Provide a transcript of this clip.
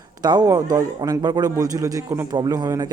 তাও অনেকবার করে বলছিলো যে কোনো প্রবলেম হবে নাকি।